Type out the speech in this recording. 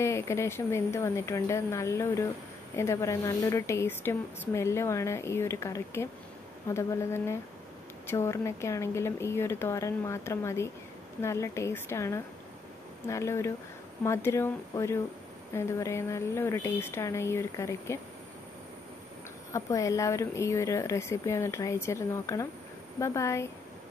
ഏകദേശം വെന്ത് വന്നിട്ടുണ്ട്. നല്ലൊരു എന്താ പറയുക, നല്ലൊരു ടേസ്റ്റും സ്മെല്ലുമാണ് ഈ ഒരു കറിക്ക്. അതുപോലെ തന്നെ ചോറിനൊക്കെ ആണെങ്കിലും ഈ ഒരു തോരൻ മാത്രം മതി, നല്ല ടേസ്റ്റാണ്. നല്ലൊരു മധുരവും ഒരു എന്താ പറയുക, നല്ലൊരു ടേസ്റ്റാണ് ഈ ഒരു കറിക്ക്. അപ്പോൾ എല്ലാവരും ഈ ഒരു റെസിപ്പി ഒന്ന് ട്രൈ ചെയ്ത് നോക്കണം. Bye bye.